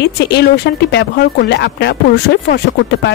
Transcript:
যে এই লোশনটি ব্যবহার করলে আপনারা পুরো শরীর ফর্সা করতে পারবেন।